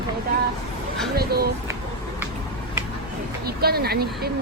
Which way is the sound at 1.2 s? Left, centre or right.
Right.